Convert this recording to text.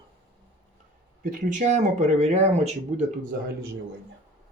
Підключаємо, перевіряємо, чи буде тут взагалі живлення.